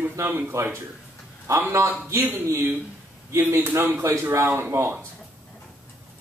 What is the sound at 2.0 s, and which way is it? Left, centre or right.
Speech, right.